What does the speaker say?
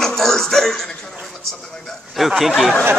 The first date, and it kind of went like something like that. Ooh, kinky.